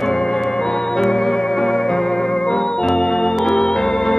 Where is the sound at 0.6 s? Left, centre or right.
Centre.